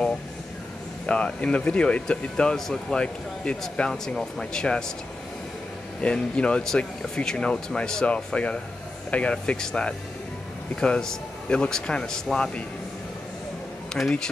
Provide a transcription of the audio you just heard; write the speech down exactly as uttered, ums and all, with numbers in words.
Uh, in the video, it, it does look like it's bouncing off my chest, and you know, it's like a future note to myself. I gotta, I gotta fix that because it looks kinda sloppy. I need to.